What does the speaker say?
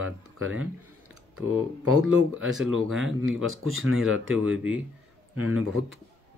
बात करें तो बहुत लोग ऐसे लोग हैं जिनके पास कुछ नहीं रहते हुए भी उन्होंने बहुत।